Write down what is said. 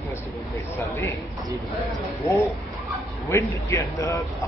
Festival में हिस्सा लें। वो विंड के अंदर।